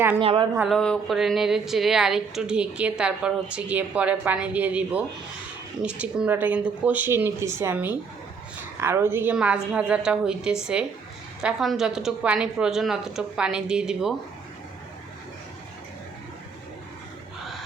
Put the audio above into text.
আমি আবার ভালো করে নেড়ে চেড়ে আর একটু ঢেকে তারপর হচ্ছে গিয়ে পরে পানি দিয়ে দিব। মিষ্টি কুমড়াটা কিন্তু কষিয়ে নিতেছি আমি। আর ওইদিকে মাছ ভাজাটা হইতেছে। তো এখন যতটুকু পানি প্রয়োজন অতটুকু পানি দিয়ে দিব।